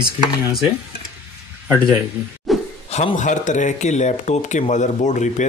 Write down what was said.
Screen यहाँ से हट जाएगी। हम हर तरह के लैपटॉप के मदरबोर्ड रिपेयर।